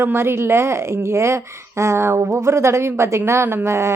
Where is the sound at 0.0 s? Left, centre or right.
Right.